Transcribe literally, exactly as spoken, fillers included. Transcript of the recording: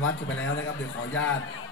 วัดกันไปแล้วนะครับเดี๋ยวขออนุญาต